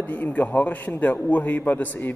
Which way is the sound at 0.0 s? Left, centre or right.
Left.